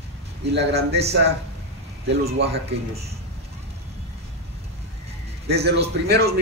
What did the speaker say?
Y la grandeza de los oaxaqueños. Desde los primeros